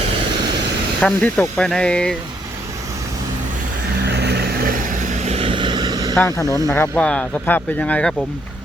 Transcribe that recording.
คันที่ตกไปใน ข้างถนนนะครับ ว่าสภาพเป็นยังไงครับผม